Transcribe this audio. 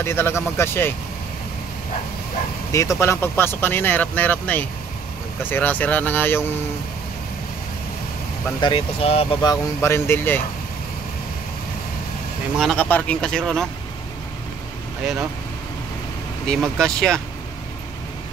Di talaga magkasya eh. Dito pa lang pagpasok kanina, hirap na hirap na eh. Nagkasira-sira na nga yung banda rito sa baba kong barindilya eh. May mga nakaparking kasi ro, no? Ayan oh. Di magkasya.